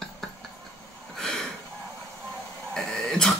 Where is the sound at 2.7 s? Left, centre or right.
Centre.